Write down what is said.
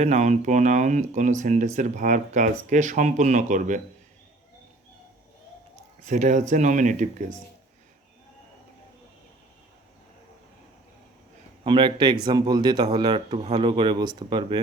Noun pronoun কোনো সেন্টেন্সের verb কাজকে সম্পূর্ণ করবে, সেটা হচ্ছে নমিনেটিভ কেস। আমরা একটা এক্সাম্পল দিই, তাহলে একটু ভালো করে বুঝতে পারবে।